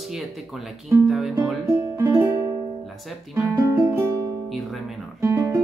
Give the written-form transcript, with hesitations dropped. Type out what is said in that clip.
7 con la quinta bemol, la séptima y re menor.